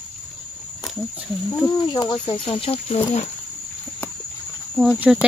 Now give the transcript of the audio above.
Rong ở sợi son chắp luôn nha. Ô, cho.